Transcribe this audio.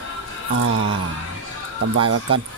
À, tầm vài ba cân.